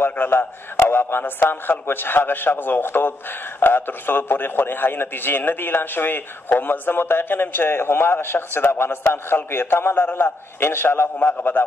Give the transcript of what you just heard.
ورکړله او افغانستان خلکو چې هغه شخص غوښتو، تر څو پورې خو نهایي نتیجې نه دي اعلان شوې، خو زه متیقن یم چې هماغه شخص چې د افغانستان خلکو یې تمه لرله، انشاءالله هماغه به د.